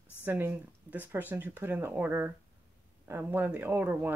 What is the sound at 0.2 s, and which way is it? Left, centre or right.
Speech, right.